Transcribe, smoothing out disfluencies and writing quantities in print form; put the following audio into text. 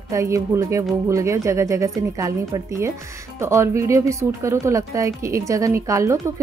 है ये भूल गए वो भूल गए, जगह जगह से निकालनी पड़ती है। तो और वीडियो भी शूट करो तो लगता है कि एक जगह निकाल लो तो फिर।